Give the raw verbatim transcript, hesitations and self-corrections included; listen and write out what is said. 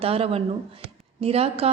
ಅವತಾರವನ್ನು ನಿರಾಕಾರ.